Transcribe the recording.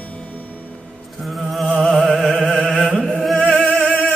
Tra le.